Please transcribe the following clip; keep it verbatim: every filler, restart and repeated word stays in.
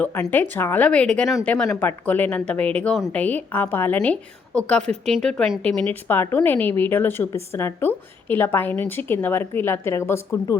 అంటే చాలా వేడిగానే ఉంటాయి, మనం పట్టుకోలేనంత వేడిగా ఉంటాయి. ఆ పాలని ఒక fifteen to twenty minutes పాటు నేను ఈ వీడియోలో చూపిస్తున్నట్టు ఇలా పైనుంచి కింద వరకు ఇలా తిరగబోసుకుంటూ.